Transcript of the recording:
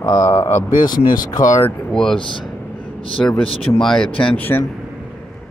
A business card was serviced to my attention.